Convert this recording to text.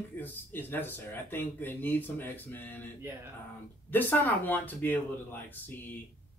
Is necessary. I think they need some X-Men in it. Yeah. This time I want to be able to like see.